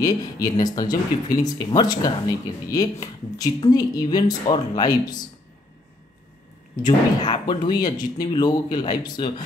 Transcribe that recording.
ये नेशनलिज्म की feelings emerge कराने के लिए जितने इवेंट्स और लाइफ्स जो भी हैपन्ड हुई या जितने भी लोगों के लाइफ्स।